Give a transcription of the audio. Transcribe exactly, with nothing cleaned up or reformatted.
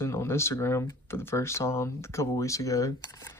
On Instagram for the first time a couple weeks ago.